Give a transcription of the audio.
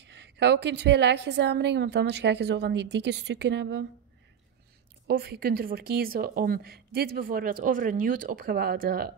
Ik ga ook in twee laagjes aanbrengen, want anders ga je zo van die dikke stukken hebben. Of je kunt ervoor kiezen om dit bijvoorbeeld over een nude opgebouwde